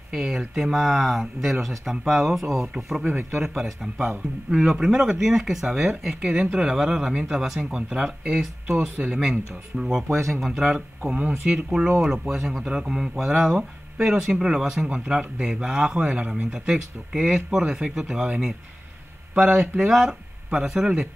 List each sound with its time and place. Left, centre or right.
0.1 s speech: centre
8.9 s speech: centre
9.2 s speech: centre
11.1 s speech: centre
19.8 s speech: centre